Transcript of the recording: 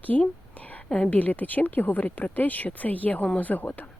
Білі тичинки говорять про те, що це є гомозигота.